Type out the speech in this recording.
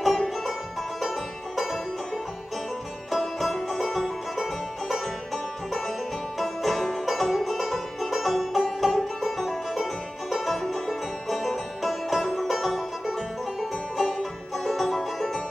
(no speech)